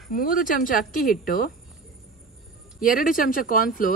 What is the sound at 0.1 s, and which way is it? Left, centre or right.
Speech, left.